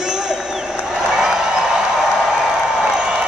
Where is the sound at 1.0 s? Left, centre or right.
Centre.